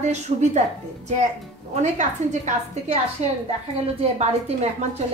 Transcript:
সুবিধার্থে যে অনেক আছেন যে কাজ থেকে আসেন, দেখা গেল যে বাড়িতে মেহমান চলে।